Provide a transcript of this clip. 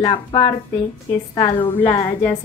La parte que está doblada ya